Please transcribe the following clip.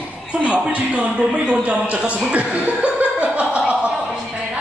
ค้นหาวิธีการโดยไม่โดนยำจากการสมมติ